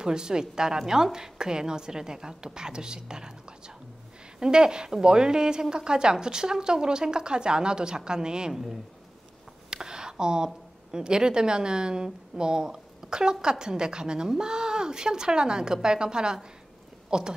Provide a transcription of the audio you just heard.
볼 수 있다라면 그 에너지를 내가 또 받을 수 있다라는 거죠. 근데 멀리 생각하지 않고 추상적으로 생각하지 않아도 작가님, 예를 들면은 뭐 클럽 같은 데 가면은 막 휘황찬란한 그 빨간 파란.